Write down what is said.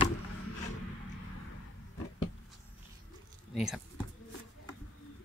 นี่ครับ